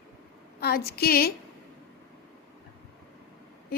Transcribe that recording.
আজকে।